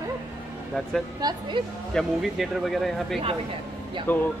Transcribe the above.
That's it. That's it. क्या movie theatre वगैरह यहाँ पे? यहाँ पे है, yeah. तो।